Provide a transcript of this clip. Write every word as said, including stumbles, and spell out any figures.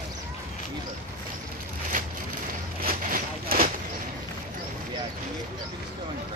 Yeah, can you just please go and